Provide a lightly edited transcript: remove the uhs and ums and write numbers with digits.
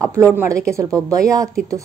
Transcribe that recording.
Upload ಮಾಡೋದಕ್ಕೆ ಸ್ವಲ್ಪ ಭಯ ಆಗ್ತಿತ್ತು.